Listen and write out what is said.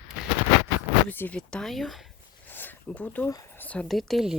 Так, друзі, вітаю! Буду садити.